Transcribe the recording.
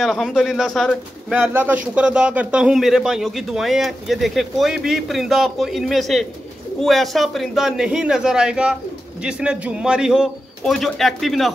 अल्हम्दुलिल्लाह सर, मैं अल्लाह का शुक्र अदा करता हूँ, मेरे भाइयों की दुआएं हैं। ये देखें, कोई भी परिंदा आपको इनमें से कोई ऐसा परिंदा नहीं नज़र आएगा जिसने जुम मारी हो और जो एक्टिव ना।